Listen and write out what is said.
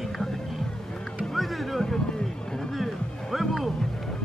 Oi, bu.